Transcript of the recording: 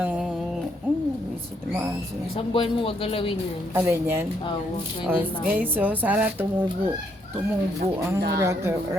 Visit mo aso. Isang buwan mo wag galawin yan. Alin yan? Ah, wag ganyan lang. Oh, guys, so sana tumubo ang.